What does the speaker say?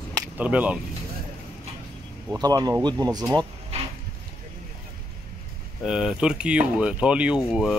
التربية الأرضي. وطبعا موجود منظمات تركي وايطالي.